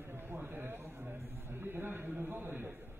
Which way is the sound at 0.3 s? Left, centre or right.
Right.